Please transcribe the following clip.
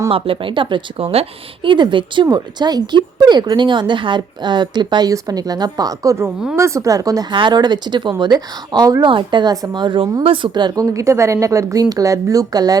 Apply பண்ணிவிட்டு அப்புறம் வச்சுக்கோங்க. இது வச்சு முடிச்சா இப்படியே கூட நீங்கள் வந்து ஹேர் கிளிப்பாக யூஸ் பண்ணிக்கலாங்க. பார்க்க ரொம்ப சூப்பராக இருக்கும். அந்த ஹேரோட வச்சுட்டு போகும்போது அவ்வளோ அட்டகாசமாக ரொம்ப சூப்பராக இருக்கும். உங்ககிட்ட வேறு என்ன colour, green colour, blue colour.